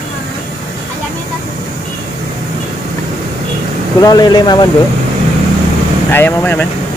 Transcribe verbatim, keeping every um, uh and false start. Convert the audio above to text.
Ayamnya tadi. Kula lele mawon, Bu. Ayam apa ya, Mas?